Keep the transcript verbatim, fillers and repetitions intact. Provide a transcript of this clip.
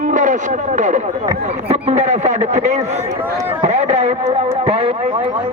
सुंदर सुंदर असा defence, red right point.